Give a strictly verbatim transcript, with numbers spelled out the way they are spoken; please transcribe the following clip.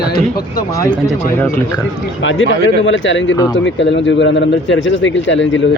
फक्त श्रीकांतच्या चेहऱ्यावर क्लिक कर. आदित्य ठाकरे तुम्हाला चॅलेंज दिलं होतं, मी कल्याणमध्ये उभे राहणार, नंतर चर्चेचं देखील चॅलेंज दिलं होतं.